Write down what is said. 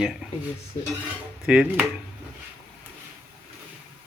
S. தெரியும்.